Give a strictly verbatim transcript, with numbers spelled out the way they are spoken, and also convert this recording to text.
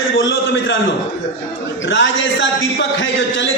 बोललो होतो मित्रांनो, राज ऐसा दीपक है जो चले.